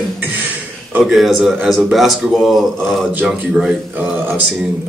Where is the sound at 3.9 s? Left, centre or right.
Right.